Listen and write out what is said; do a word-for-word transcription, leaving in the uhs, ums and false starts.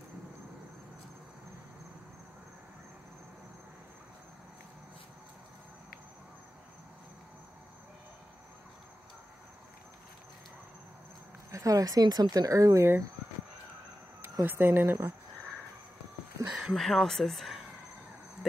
I thought I seen something earlier. I was standing at my, my house is